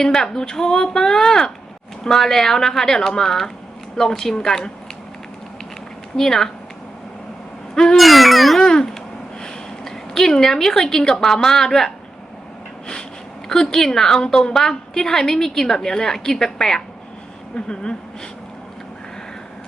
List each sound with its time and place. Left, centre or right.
0.0 s a woman's voice: centre
6.1 s a woman's voice: centre
7.9 s speech: centre
8.6 s babbling: centre
9.4 s a woman's voice: centre
13.5 s a woman's voice: centre
17.5 s speech: left